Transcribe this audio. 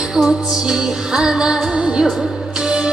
어찌하나요?